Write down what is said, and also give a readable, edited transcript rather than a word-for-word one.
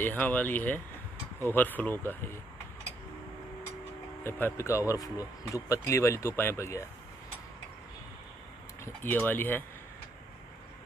यहाँ वाली है ओवरफ्लो का है, ये FRP का ओवरफ्लो जो पतली वाली दो पाइप गया, ये वाली है।